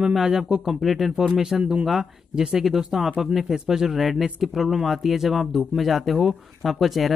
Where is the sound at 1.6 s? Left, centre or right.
Right.